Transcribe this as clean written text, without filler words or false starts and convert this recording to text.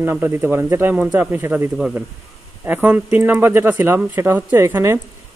নামটা দিতে পারেন, যেটাই মন চায় আপনি সেটা দিতে পারবেন। এখন 3 নাম্বার যেটা ছিলাম সেটা হচ্ছে এখানে।